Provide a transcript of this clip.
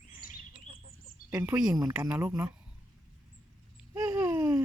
เป็นผู้หญิงเหมือนกันนะลูกเนาะ